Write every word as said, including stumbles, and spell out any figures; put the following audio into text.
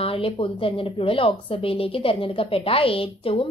ആറിലെ പൊതു തെരഞ്ഞെടുപ്പിലൂടെ ലോക്സഭയിലേക്ക് തെരഞ്ഞെടുക്കപ്പെട്ട ഏറ്റവും